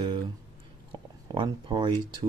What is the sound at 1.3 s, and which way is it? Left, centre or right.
Speech, centre.